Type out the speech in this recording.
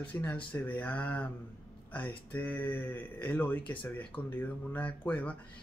Al final se ve a este Eloy que se había escondido en una cueva.